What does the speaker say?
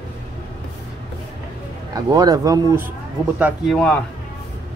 Agora vou botar aqui uma.